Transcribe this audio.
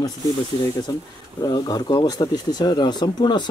सितै बसिरहेका छन् र घरको अवस्था त्यस्तै छ र सम्पूर्ण।